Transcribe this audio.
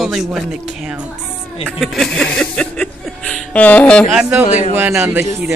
Only one that counts. I'm the only one on the Hedo.